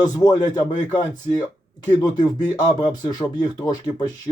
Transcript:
Дозволять американці кинути в бій Абрамси, щоб їх трошки.